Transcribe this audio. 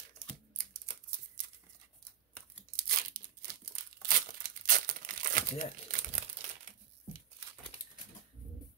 That.